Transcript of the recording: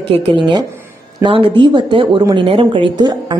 கேட்குறீங்க. நாங்கள் தீபத்தை 1 மணி நேரம் கழித்து.